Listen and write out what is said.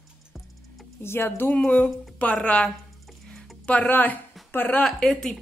Я думаю, пора. Пора этой